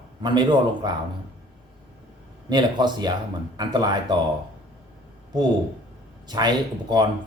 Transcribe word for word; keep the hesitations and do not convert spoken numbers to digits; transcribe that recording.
มันไม่รั่วลง ground นะครับ นี่แหละข้อเสียของมันอันตรายต่อ ผู้ ใช้อุปกรณ์